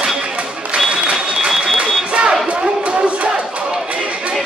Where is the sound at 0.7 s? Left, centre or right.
Right.